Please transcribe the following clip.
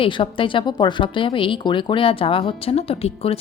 এই সপ্তাহে যাবো, পরের সপ্তাহে যাবো, এই করে করে আর যাওয়া হচ্ছে না। তো ঠিক করেছি।